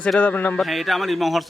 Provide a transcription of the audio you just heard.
সেটা তো আপনার নাম্বার। হ্যাঁ, এটা আমার ইমো।